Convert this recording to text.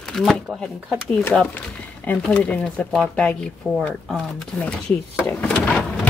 Might go ahead and cut these up and put it in a Ziploc baggie for to make cheese sticks.